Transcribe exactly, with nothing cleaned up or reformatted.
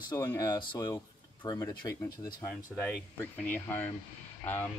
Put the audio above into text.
Installing a soil perimeter treatment to this home today, brick veneer home. Um,